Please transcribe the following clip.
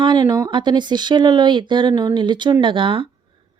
యోహానును అతని శిష్యులలో ఇద్దరును నిలుచుండగా.